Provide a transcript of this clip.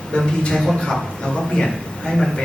เดิมทีใช้คนขับ เราก็เปลี่ยนให้มันเป็น